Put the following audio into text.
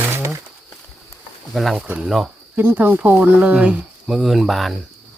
กำลังขึ้นเนาะ ขึ้นเทิงโพนเลย มื้ออื่นบาน